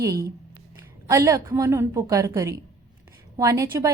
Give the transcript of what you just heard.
येई. अलख म्हणून पुकार करी. वाण्याची.